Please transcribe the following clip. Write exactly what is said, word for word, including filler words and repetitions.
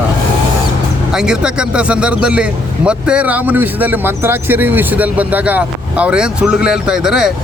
ಹಂಗಿರ್ತಕ್ಕಂಥ ಸಂದರ್ಭದಲ್ಲಿ ಮತ್ತೆ ರಾಮನ ವಿಷಯದಲ್ಲಿ, ಮಂತ್ರಾಕ್ಷರಿ ವಿಷಯದಲ್ಲಿ ಬಂದಾಗ ಅವ್ರೇನು ಸುಳ್ಳುಗಳು ಹೇಳ್ತಾ ಇದ್ದಾರೆ.